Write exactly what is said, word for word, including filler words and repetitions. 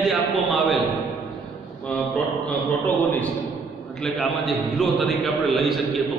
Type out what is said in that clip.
જે આપવામાં આવેલ પ્રોટોગોનિસ્ટ, એટલે કે આમાં જે હીરો તરીકે આપણે લઈ શકીએ તો.